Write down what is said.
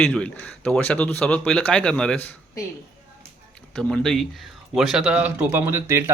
Change होईल. तर वर्षा, तर तू सर्वात पहिलं काय करणार आहेस? तेल. तर मंडळी, वर्षा आता टोपामध्ये तेल.